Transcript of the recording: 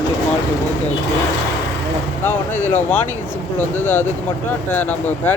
Fault okay ஆயிடுச்சு. நான் ஒன்று இதில் வார்னிங் சிம்பிள் வந்தது, அதுக்கு மட்டும் நம்ம.